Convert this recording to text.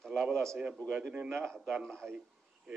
Tallaabadaas ayaan bogaadinaynaa haddaan nahay.